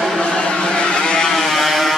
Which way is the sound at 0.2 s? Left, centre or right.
Left.